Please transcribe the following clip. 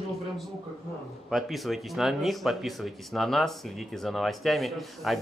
Подписывайтесь на них, подписывайтесь на нас, следите за новостями.